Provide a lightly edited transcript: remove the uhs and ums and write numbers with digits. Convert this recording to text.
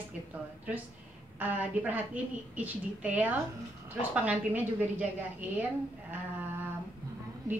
Gitu. Terus diperhatiin each detail, terus pengantinnya juga dijagain, di.